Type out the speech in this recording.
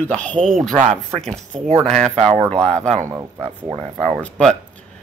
The whole drive, freaking 4.5 hour live. I don't know, about 4.5 hours, but